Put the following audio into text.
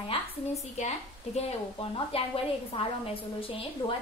ရာစည်းမျဉ်းစည်းကမ်းတကယ်ကိုပေါ့နော်ပြိုင်ပွဲတွေကစားတော့မယ်ဆိုလို့ရှိရင်လိုအပ်